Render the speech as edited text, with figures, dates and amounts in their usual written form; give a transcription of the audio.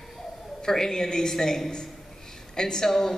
For any of these things. And so